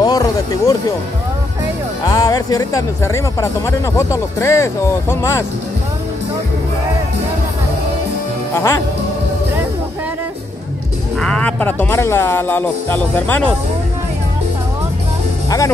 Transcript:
Zorro de Tiburcio. Todos ellos. Ah, a ver si ahorita se arrima para tomar una foto a los tres o son más. Son dos mujeres que andan aquí. Ajá. Tres mujeres. Ah, para tomar a los hermanos. Una y allá está otra. Hagan.